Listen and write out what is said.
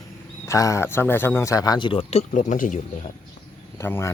ถ้าส่ำใดส่ำหนึ่งสายพานสิโดดตึกรถมันสิหยุดเลยครับทำงาน